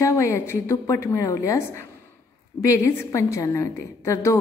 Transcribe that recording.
वयाची दुप्पट मिळवल्यास बेरीज 95 येते. तर.